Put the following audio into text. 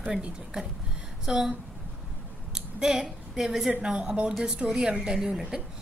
23, correct. So there they visit. Now about this story I will tell you a little.